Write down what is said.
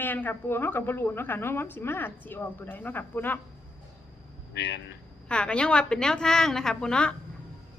ม่นค่ะปู่ เฮาก็บ่รู้เนาะค่ะเนาะว่ามันสิมาสิออกตัวใดเนาะค่ะปู่เนาะ แม่น ค่ะ ก็ยังว่าเป็นแนวทางนะคะปู่เนาะ